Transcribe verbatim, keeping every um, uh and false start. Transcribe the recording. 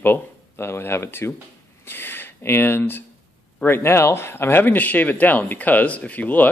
Depot that I would have it to. And right now, I'm having to shave it down because if you look,